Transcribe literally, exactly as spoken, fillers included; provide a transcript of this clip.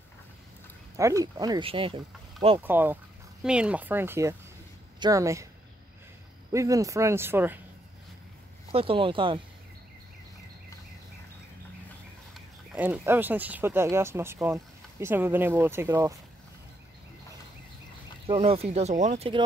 How do you understand him? Well, Kyle, me and my friend here, Jeremy, we've been friends for quite a long time. And ever since he's put that gas mask on, he's never been able to take it off. Don't know if he doesn't want to take it off.